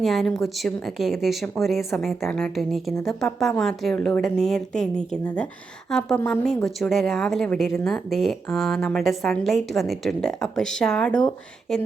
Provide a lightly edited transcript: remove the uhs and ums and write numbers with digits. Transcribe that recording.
ഞാനും കൊച്ചും ഒക്കെ ഏകദേശം ഒരേ സമയത്താണ് കേട്ടോ എണീക്കുന്നത്. പപ്പ മാത്രമേ ഉള്ളൂ ഇവിടെ നേരത്തെ എണീക്കുന്നത്. അപ്പം മമ്മിയും കൊച്ചൂടെ രാവിലെ ഇവിടെ ഇരുന്ന് ദേ നമ്മളുടെ സൺലൈറ്റ് വന്നിട്ടുണ്ട്. അപ്പോൾ ഷാഡോ.